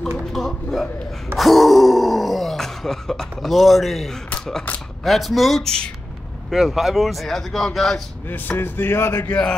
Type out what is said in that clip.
Lordy. That's Mooch. Yeah, hi, Moose. Hey, how's it going, guys? This is the other guy.